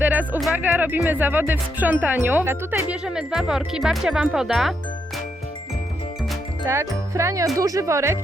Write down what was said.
Teraz uwaga, robimy zawody w sprzątaniu. A tutaj bierzemy dwa worki, babcia wam poda. Tak, Franio duży worek.